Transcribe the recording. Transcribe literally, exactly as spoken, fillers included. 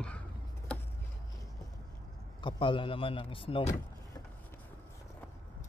Kapal na naman ang snow.